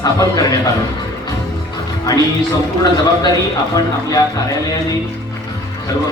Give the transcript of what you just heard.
स्थापन करण्यात आलं आणि संपूर्ण जबाबदारी आपण आपल्या कार्यालयाने सर्व.